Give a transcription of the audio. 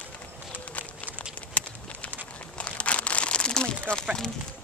Look at my girlfriend.